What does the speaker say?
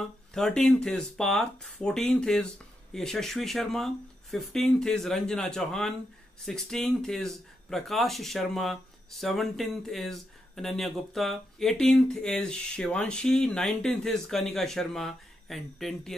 13th is Parth, 14th is Yashashvi Sharma, 15th is Ranjana Chauhan, 16th is Prakash Sharma, 17th is Ananya Gupta, 18th is Shivanshi, 19th is Kanika Sharma, and 20th